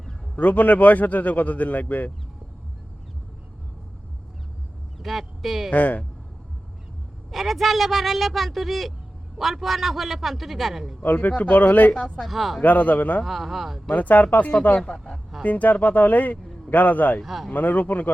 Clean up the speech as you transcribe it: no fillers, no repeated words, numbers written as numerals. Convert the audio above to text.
রোপণের বয়স হতে হতে কতদিন লাগবে? গাড়তে। হ্যাঁ। এটা জালে বাড়ালে পান্তুরি অল্প আনা হলে পান্তুরি গাড়ালে। অল্প একটু বড় হলেই হ্যাঁ। গাড়া যাবে না? হ্যাঁ হ্যাঁ। মানে 4-5 পাতা, হ্যাঁ। 3-4 পাতা হলেই গাড়া যায়। হ্যাঁ। মানে রোপণ।